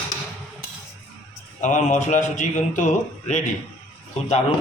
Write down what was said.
আমার মশলা সুজি কিন্তু রেডি, খুব দারুণ।